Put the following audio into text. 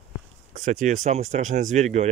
Кстати, самый страшный зверь, говорят.